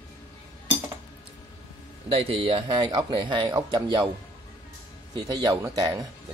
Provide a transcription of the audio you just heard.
Đây thì hai ốc này, hai ốc châm dầu. Khi thấy dầu nó cạn.